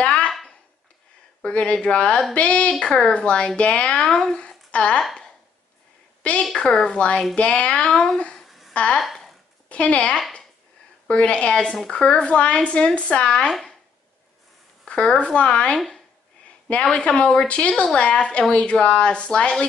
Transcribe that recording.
Dot. We're going to draw a big curved line down, up, big curved line down, up, connect. We're going to add some curved lines inside, curved line. Now we come over to the left and we draw a slightly